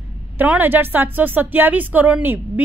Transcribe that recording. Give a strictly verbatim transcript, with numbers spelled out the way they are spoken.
ત્રણ હજાર સાતસો સત્યાવીસ કરોડની.